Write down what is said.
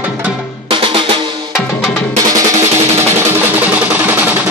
(no speech)